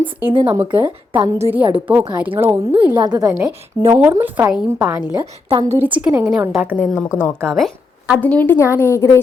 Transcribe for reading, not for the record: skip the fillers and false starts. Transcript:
ഇന്ന് നമുക്ക് തന്തൂരി അടുപ്പോ കാര്യങ്ങളോ ഒന്നും ഇല്ലാതെ തന്നെ നോർമൽ ഫ്രൈയിങ് പാനിൽ തന്തൂരി ചിക്കൻ എങ്ങനെ ഉണ്ടാക്കുന്നതെന്ന് നമുക്ക് നോക്കാവേ. അതിനുവേണ്ടി ഞാൻ ഏകദേശം